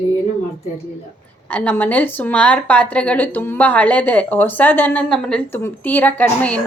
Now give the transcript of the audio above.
ಏನೂ ಮಾಡ್ತಾ ಇರಲಿಲ್ಲ. ನಮ್ಮ ಮನೇಲಿ ಸುಮಾರು ಪಾತ್ರೆಗಳು ತುಂಬ ಹಳೇದೆ, ಹೊಸದನ್ನೋದು ನಮ್ಮ ಮನೇಲಿ ತೀರಾ ಕಡಿಮೆ. ಇನ್ನು.